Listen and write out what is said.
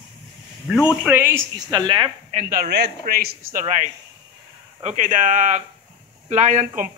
Blue trace is the left and the red trace is the right. Okay, the client